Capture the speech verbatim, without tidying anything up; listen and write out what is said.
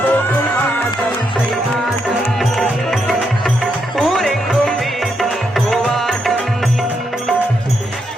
பூக்கும் மாசம் தை மாசம், ஊரெங்கும் வீசும் பூவாசம்.